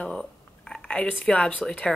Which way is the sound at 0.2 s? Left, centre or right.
Centre.